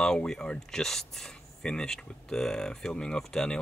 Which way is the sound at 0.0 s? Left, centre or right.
Centre.